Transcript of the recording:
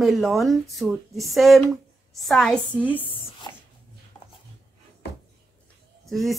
Melon to the same sizes. To the